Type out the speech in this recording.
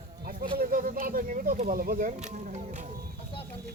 হাসপাতালে যত তাড়াতাড়ি নেবে তত ভালো, বোঝেন।